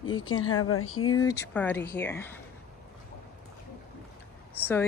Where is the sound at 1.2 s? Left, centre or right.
Centre.